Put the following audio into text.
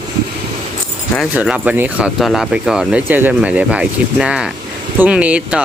งั้นสำหรับวันนี้ขอตัวลาไปก่อนไว้เจอกันใหม่ในภายคลิปหน้า พรุ่งนี้ต่อ